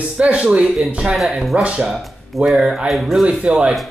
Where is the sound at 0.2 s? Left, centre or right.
Right.